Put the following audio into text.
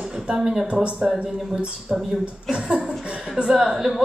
И там меня просто где-нибудь побьют за любой.